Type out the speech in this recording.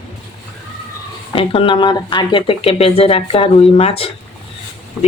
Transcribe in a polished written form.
এখন আমার আগে থেকে ভেজে রাখা রুই মাছ।